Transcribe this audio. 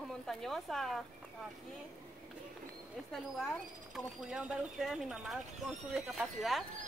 Montañosa, aquí, este lugar, como pudieron ver ustedes, mi mamá con su discapacidad.